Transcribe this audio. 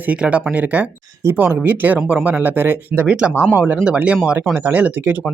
சீக்கிரட்டாக பண்ணியிருக்கேன். இப்போ உனக்கு வீட்டிலேயே ரொம்ப ரொம்ப நல்ல பேர். இந்த வீட்டில் மாமாவிலேருந்து வள்ளியம்மா வரைக்கும் உன்னை தலையில தூக்கி வச்சு.